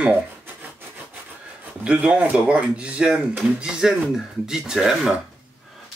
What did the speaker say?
Dedans, on doit avoir une dizaine d'items.